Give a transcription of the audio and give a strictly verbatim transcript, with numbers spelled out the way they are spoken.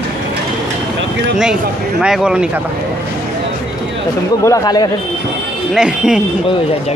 नहीं, मैं गोला नहीं खाता। तो तुमको गोला खा लेगा फिर? नहीं।